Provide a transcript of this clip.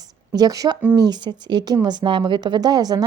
Якщо місяць, який ми знаємо, відповідає за